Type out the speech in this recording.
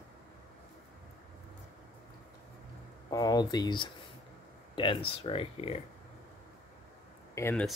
All these dents right here. And the